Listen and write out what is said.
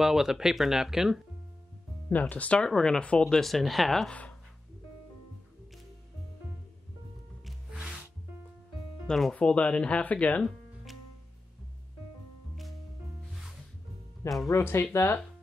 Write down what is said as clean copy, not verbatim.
Well with a paper napkin. Now to start, we're going to fold this in half. Then we'll fold that in half again. Now rotate that.